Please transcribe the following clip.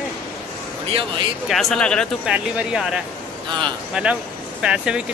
बढ़िया भाई, कैसा लग रहा है? तू पहली बार ही आ रहा है। हाँ। मतलब पैसे भी।